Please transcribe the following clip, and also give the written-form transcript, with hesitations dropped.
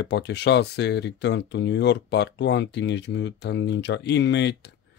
Poate 6, Return to New York Part 1, Teenage Mutant Ninja Inmate.